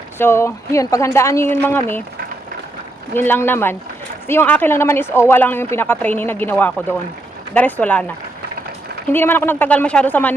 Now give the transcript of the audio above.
So, yun, paghandaan niyo yun, mga mi. Yun lang naman. So, yung akin lang naman is OWWA lang yung pinaka-training na ginawa ko doon. The rest wala na. Hindi naman ako nagtagal masyado sa